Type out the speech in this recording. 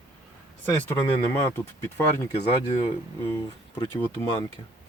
З цієї сторони нема, тут підфарники, ззаді противотуманки.